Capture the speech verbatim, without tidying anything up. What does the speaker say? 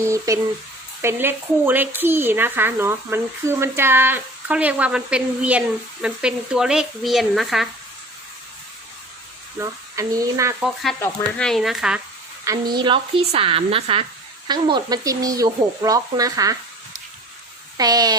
เป็นเป็นเลขคู่เลขคี่นะคะเนาะมันคือมันจะเขาเรียกว่ามันเป็นเวียนมันเป็นตัวเลขเวียนนะคะ เนาะอันนี้นาก็คัดออกมาให้นะคะ อันนี้ล็อกที่สามนะคะ ทั้งหมดมันจะมีอยู่หกล็อกนะคะ แต่